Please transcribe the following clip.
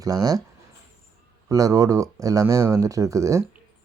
ஃபுல்லாக ரோடு எல்லாமே வந்துட்டு இருக்குது.